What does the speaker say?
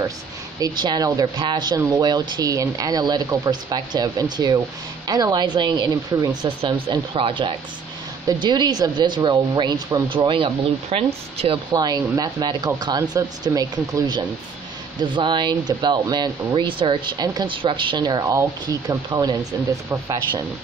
They channel their passion, loyalty, and analytical perspective into analyzing and improving systems and projects. The duties of this role range from drawing up blueprints to applying mathematical concepts to make conclusions. Design, development, research, and construction are all key components in this profession.